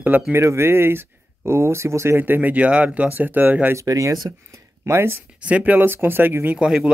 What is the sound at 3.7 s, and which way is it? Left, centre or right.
Speech, right.